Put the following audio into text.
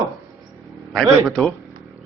ไปเปิดประตู